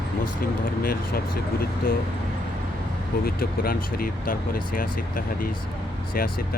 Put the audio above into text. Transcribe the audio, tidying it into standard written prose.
মুসলিম ধর্মের সবচেয়ে গুরুত্ব পবিত্র কোরআন শরীফ, তারপরে সিহাহ সিত্তা হাদিস, সিহাহ সিত্তা।